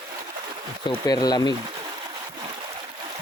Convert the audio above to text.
Super lamig.